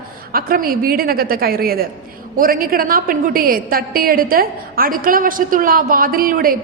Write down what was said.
അക്രമി വീടിനകത്ത് കയറിയത്. ഉറങ്ങിക്കിടന്ന പെൺകുട്ടിയെ തട്ടിയെടുത്ത് അടുക്കള വശത്തുള്ള വാതിലിലൂടെ.